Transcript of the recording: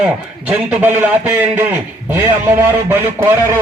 జంతు బలులు ఆపేయండి. ఏ అమ్మవారు బలు కోరరు.